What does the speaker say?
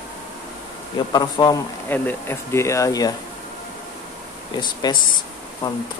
Ya, perform FDA ya. Space.